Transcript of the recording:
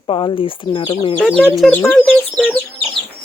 పాలు తీస్తున్నారు. మేము. పాలు తీస్తున్నారు.